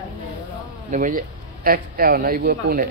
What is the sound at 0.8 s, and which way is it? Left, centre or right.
Speech, right.